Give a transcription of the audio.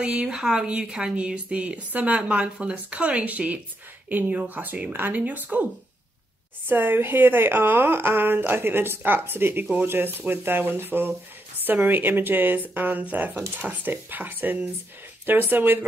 You how you can use the Summer Mindfulness colouring sheets in your classroom and in your school. So here they are, and I think they're just absolutely gorgeous with their wonderful summery images and their fantastic patterns. There are some with